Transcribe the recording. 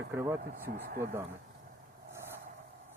Прикривати цю з плодами.